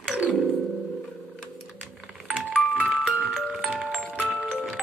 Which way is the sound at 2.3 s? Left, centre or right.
Right.